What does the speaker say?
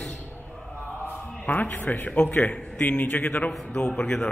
5 fascia, okay, 3 नीचे की तरफ, 2 ऊपर की तरफ।